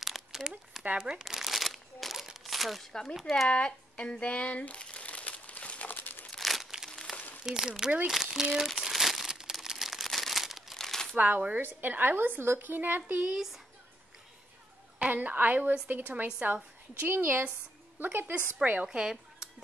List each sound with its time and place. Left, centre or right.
0.0 s a sound: centre
0.9 s speech: centre
1.2 s crumpling: centre
2.9 s speech: centre
3.2 s speech: centre
3.4 s crumpling: left
6.3 s crumpling: centre
7.4 s speech: centre
8.7 s crumpling: centre
11.1 s a woman's voice: right
13.2 s speech: centre
15.0 s a woman's voice: right
18.9 s speech: centre